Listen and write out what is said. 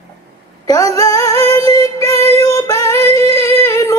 كذلك يبين.